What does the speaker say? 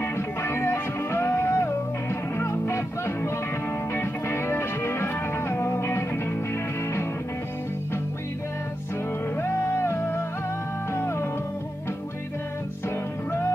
We dance around. We dance around. We dance around. We dance around.